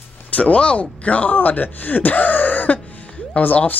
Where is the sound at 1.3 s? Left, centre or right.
Left.